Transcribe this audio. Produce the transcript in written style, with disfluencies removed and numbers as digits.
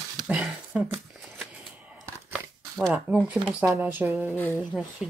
Voilà, donc c'est pour ça, là, je me suis